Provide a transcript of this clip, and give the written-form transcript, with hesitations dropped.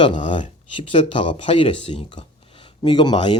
10세타가 파이랬으니까. 그럼 이건 마이너스.